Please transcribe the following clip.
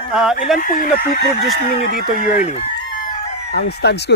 Ilan po yung napuproduce ninyo dito yearly? Ang stags ko.